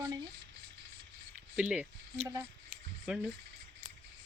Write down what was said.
പിന്നെ ഉണ്ടല്ലോ. ഉണ്ട്.